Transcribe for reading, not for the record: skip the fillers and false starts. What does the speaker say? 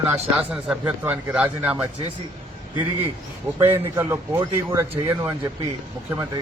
నా శాసన సభ్యత్వానికి రాజీనామా చేసి తిరిగి ఉప ఎన్నికల్లో పోటీ కూడా చేయను అని చెప్పి ముఖ్యమంత్రి.